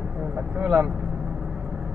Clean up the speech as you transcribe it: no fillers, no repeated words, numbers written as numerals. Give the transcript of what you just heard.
Kyllä.